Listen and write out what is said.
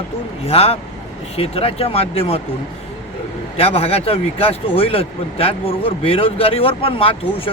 ह्या क्षेत्राच्या माध्यमातून त्या भागाचा विकास तर होईलच, पण त्याचबरोबर बेरोजगारीवर पण मात होऊ शकते.